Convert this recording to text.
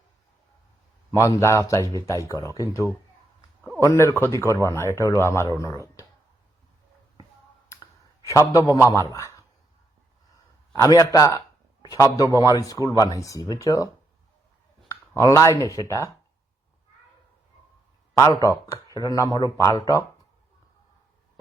মন যা চাইবে তাই করো, কিন্তু অন্যের ক্ষতি করবা না, এটা হলো আমার অনুরোধ। শব্দ বোমা মারবা। আমি একটা শব্দ বোমার স্কুল বানাইছি, বুঝছো, অনলাইনে। সেটা পালটক, সেটার নাম হলো পালটক।